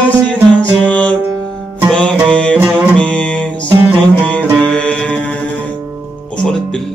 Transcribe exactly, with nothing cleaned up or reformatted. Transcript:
سي لا صول فا مي فا مي صول فا مي ري. قفلت.